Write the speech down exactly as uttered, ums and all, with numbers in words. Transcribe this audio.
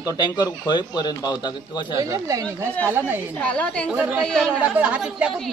तो टँकर खंय पर्यंत पावता, कशें आसा? वयल्याच लायनीक खाला नाही. खाला टँकर. हा तितल्याकूच.